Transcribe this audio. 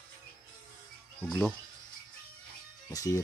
Glue. Nasira.